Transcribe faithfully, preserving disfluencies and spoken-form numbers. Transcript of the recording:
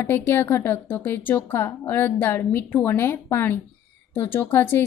માટે કયા ઘટક? તો કે ચોખા, અડદ દાળ, મીઠું અને પાણી. તો ચોખા છે.